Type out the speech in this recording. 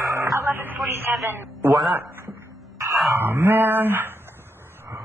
11:47. Why not? Oh, man.